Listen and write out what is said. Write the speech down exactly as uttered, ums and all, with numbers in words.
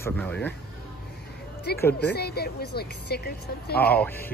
Familiar. Could Did you be. say that it was like sick or something? Oh,